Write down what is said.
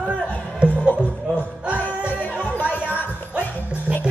เฮ้ยใจเย็นลูกไปยาเฮ้ยไอ้